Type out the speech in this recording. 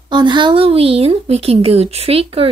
On Halloween, we can go trick or